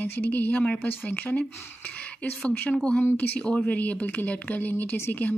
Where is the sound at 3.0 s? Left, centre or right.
Left.